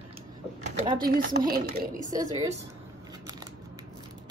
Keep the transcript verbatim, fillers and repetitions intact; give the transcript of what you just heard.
I'm gonna have to use some handy dandy scissors.